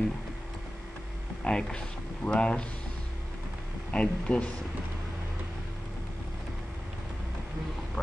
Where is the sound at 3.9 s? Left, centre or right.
Centre.